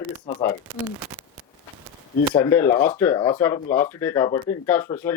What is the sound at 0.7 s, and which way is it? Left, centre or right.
Speech, centre.